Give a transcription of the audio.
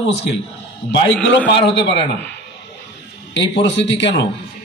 মুশকিল, বাইকগুলো পার হতে পারে না। এই পরিস্থিতি কেন?